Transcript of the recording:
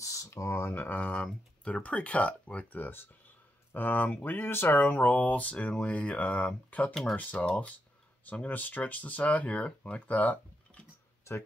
On that are pre-cut like this. We use our own rolls and we cut them ourselves. So I'm going to stretch this out here like that. Take